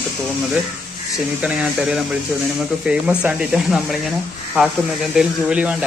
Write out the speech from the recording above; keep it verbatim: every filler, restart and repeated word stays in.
തോന്നുന്നത്. ക്ഷമിക്കണം, ഇങ്ങനെ തെറിയെല്ലാം വിളിച്ചു വന്നത്. നമുക്ക് ഫേമസ് ആണ്ടിട്ടാണ് നമ്മളിങ്ങനെ ആക്കുന്നത്. എന്തെങ്കിലും ജോലി വേണ്ട.